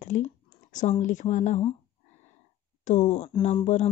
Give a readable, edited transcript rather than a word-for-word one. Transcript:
Maithili song लिखवाना हो तो नंबर हम।